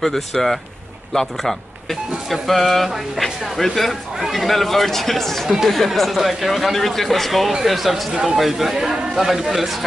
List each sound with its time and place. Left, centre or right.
0.0 s speech: centre
8.1 s speech: centre
8.4 s speech: centre